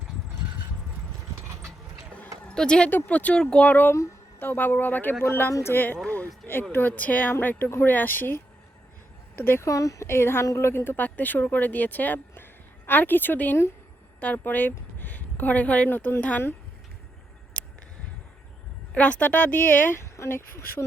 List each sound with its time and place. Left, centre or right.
2.6 s speech: centre
3.1 s speech: left
3.3 s speech: left
3.7 s speech: left
5.5 s speech: left
5.7 s speech: left
9.6 s speech: left
10.2 s speech: left
11.0 s speech: left
17.5 s a sound: left
18.9 s speech: left
20.0 s speech: left